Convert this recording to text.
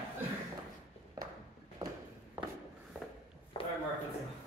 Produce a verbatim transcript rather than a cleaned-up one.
All right, Mark, let's go.